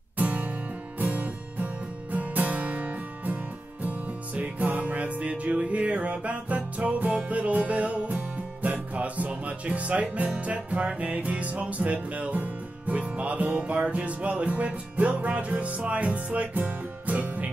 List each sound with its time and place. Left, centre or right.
0.2 s music: right
4.4 s music: right